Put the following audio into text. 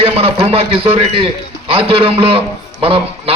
మన భూమా కిషోర్ రెడ్డి ఆధ్వర్యంలో మనం.